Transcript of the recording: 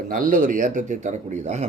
நல்ல ஒரு ஏற்றத்தை தரக்கூடியதாக.